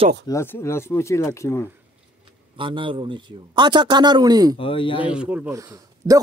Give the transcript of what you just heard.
लक्ष्मण लक्ष्मण काना रोणी। अच्छा, काना रोणी। स्कूल पढ़ते। देखो।